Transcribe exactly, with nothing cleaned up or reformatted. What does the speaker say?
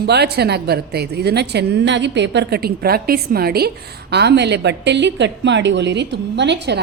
ತುಂಬ ಚೆನ್ನಾಗಿ ಬರುತ್ತೆ ಇದು. ಇದನ್ನು ಚೆನ್ನಾಗಿ paper cutting practice ಮಾಡಿ, ಆಮೇಲೆ ಬಟ್ಟೆಯಲ್ಲಿ ಕಟ್ ಮಾಡಿ ಹೊಲಿರಿ, ತುಂಬಾ ಚೆನ್ನಾಗಿ.